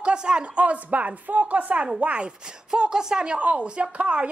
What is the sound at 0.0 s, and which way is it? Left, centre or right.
Speech, right.